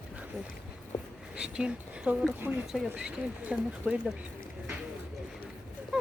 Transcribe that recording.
Хвиля. Штіль, то рахується як штіль, це не хвиля.